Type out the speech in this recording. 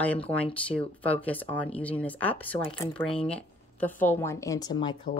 I am going to focus on using this up so I can bring the full one into my collection.